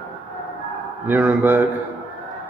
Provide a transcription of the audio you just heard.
Nuremberg.